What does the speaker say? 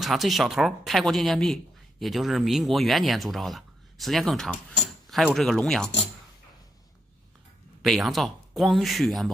长。这小头开国纪念币，也就是民国元年铸造的，时间更长。还有这个龙阳北洋造，光绪元宝。